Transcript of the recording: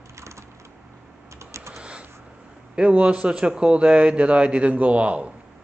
It was such a cold day that I didn't go out.